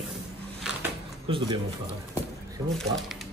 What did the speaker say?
Cosa dobbiamo fare? Siamo qua.